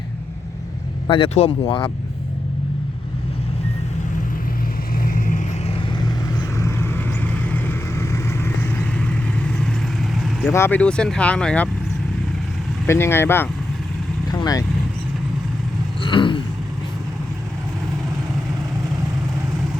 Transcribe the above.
น่าจะท่วมหัวครับ เดี๋ยวพาไปดูเส้นทางหน่อยครับ เป็นยังไงบ้าง ข้างใน